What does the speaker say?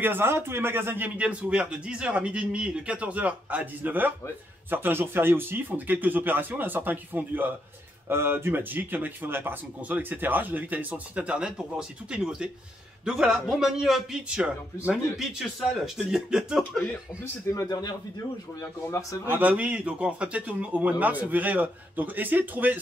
Magasins, tous les magasins d'Yami Games sont ouverts de 10h à midi et demi et de 14h à 19h. Ouais. Certains jours fériés aussi, ils font quelques opérations. Il y en a certains qui font du Magic, il y en a qui font des réparations de consoles, etc. Je vous invite à aller sur le site internet pour voir aussi toutes les nouveautés. Donc voilà, bon Mamie Peach, Mamie Peach sale, je te dis à bientôt. Oui, en plus c'était ma dernière vidéo, je reviens encore en mars-avril. Ah bah oui, donc on fera peut-être au mois de mars, vous verrez. Donc essayez de trouver.